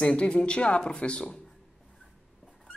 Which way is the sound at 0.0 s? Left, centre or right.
Left.